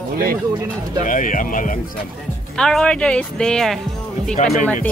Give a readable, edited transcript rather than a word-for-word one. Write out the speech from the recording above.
Yeah, mal langsam. Our order is there. Hindi pa dumating.